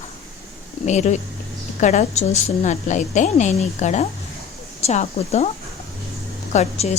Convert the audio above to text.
మీరు ఇక్కడ చూస్తున్నట్లయితే నేను ఇక్కడ చాకుతో కట్.